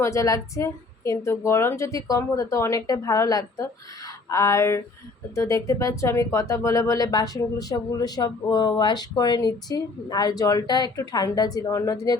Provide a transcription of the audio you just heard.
মজা লাগছে, কিন্তু গরম যদি কম হতো তো অনেকটা ভালো লাগতো। আর তো দেখতে পাচ্ছ আমি কথা বলে বলে বাসনগুলো সবগুলো সব ওয়াশ করে নিচ্ছি। আর জলটা একটু ঠান্ডা ছিল, অন্য দিনের।